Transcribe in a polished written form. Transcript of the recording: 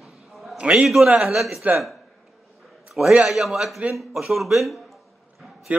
عيدنا أهل الإسلام، وهي أيام أكل وشرب في.